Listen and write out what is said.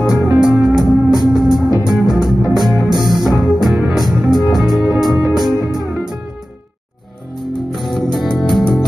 (no speech)